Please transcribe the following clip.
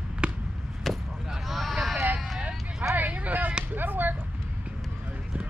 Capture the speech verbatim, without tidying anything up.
Good pitch. All right, here we go. Go to work.